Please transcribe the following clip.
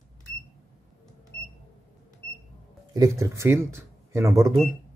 Electric field هنا برضو.